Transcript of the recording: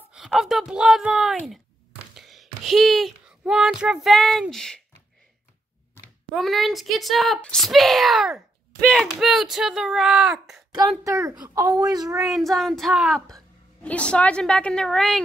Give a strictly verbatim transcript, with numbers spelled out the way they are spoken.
Of the Bloodline. He wants revenge. Roman Reigns gets up. Spear! Big boot to The Rock. Gunther always reigns on top. He slides him back in the ring.